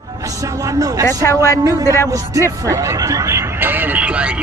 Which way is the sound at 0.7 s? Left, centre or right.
Right.